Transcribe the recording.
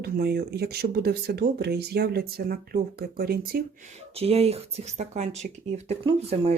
Думаю, якщо буде все добре і з'являться накльовки корінців, чи я їх в цих стаканчик і втикну в земель.